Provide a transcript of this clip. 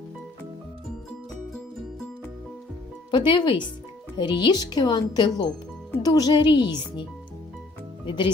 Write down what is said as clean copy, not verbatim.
Подивись, ріжки у антилоп дуже різні.